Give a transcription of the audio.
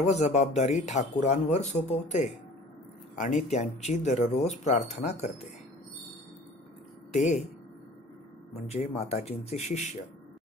जबाबदारी ठाकूरांवर सोपवते आणि त्यांची दररोज प्रार्थना करते. ते म्हणजे माताजींचे शिष्य.